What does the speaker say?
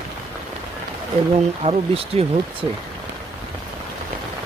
এবং আরও বৃষ্টি হচ্ছে।